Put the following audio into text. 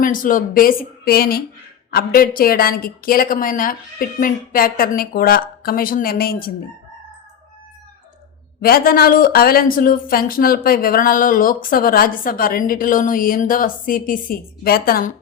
లో బేసిక్ పేని అప్డేట్ చేయడానికి కీలకమైన ఫిట్మెంట్ ఫ్యాక్టర్ని కూడా కమిషన్ నిర్ణయించింది. వేతనాలు, అలవెన్సులు, పెన్షన్లపై వివరణలో లోక్సభ, రాజ్యసభ రెండింటిలోనూ 8వ సిపిసి వేతనం.